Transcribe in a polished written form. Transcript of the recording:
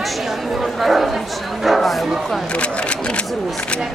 Юниор, и взрослые.